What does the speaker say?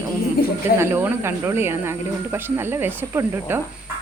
Food നല്ലോണം control ചെയ്യണമെന്ന് ആഗ്രഹമുണ്ട്. പക്ഷെ നല്ല വിശപ്പുണ്ട് കേട്ടോ.